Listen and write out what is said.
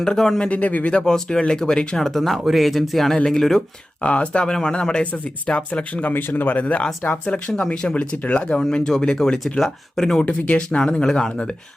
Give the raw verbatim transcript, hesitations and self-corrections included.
Central ഗവൺമെൻറ്റിൻ്റെ വിവിധ പോസ്റ്റുകളിലേക്ക് പരീക്ഷ നടത്തുന്ന ഒരു ഏജൻസിയാണ് അല്ലെങ്കിൽ ഒരു ആ, സ്ഥാപനമാണ് നമ്മുടെ S S C, Staff Selection Commission എന്ന് പറയുന്നത്. ആ staff selection commission വിളിച്ചിട്ടുള്ള, ഗവൺമെൻറ് ജോബിലേക്ക് വിളിച്ചിട്ടുള്ള ഒരു നോട്ടിഫിക്കേഷനാണ് നിങ്ങൾ കാണുന്നത്.